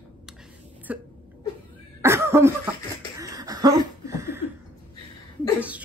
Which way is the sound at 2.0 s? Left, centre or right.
Centre.